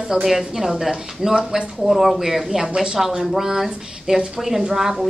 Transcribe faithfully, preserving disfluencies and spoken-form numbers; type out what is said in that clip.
So there's, you know, the Northwest Corridor where we have West Charlotte and Bronze. There's Freedom Drive where